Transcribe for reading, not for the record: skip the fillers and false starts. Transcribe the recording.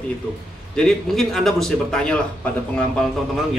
Itu. Jadi mungkin Anda bisa bertanya lah pada pengalaman teman-teman.